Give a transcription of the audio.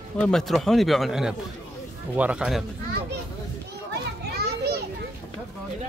وين ما تروحون يبيعون عنب وورق عنب.